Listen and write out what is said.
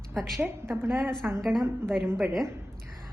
പക്ഷേ നമ്മുടെ സങ്കടം വരുമ്പോൾ